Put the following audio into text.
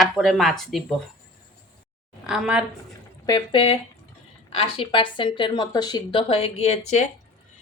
তারপরে মাছ দিব। আমার পেঁপে 80%-এর মতো সিদ্ধ হয়ে গিয়েছে।